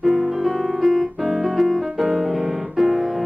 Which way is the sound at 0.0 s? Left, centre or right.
Centre.